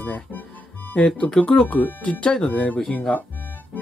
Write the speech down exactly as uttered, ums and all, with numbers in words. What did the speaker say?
ね。えっと、極力ちっちゃいのでね、部品が。